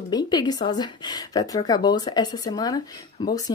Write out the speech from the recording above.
Bem preguiçosa pra trocar a bolsa essa semana. A bolsinha.